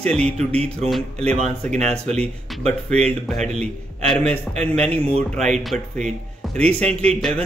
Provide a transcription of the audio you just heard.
To dethrone Levan Saginashvili but failed badly. Hermes and many more tried but failed. Recently, Devon